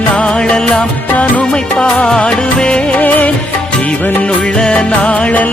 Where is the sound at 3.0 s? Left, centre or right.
Left.